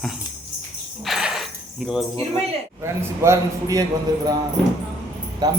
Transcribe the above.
இங்கே வரும் ஃப்ரெண்ட்ஸ் பாருங்க, ஸ்டுடியோக்கு வந்திருக்கிறோம்.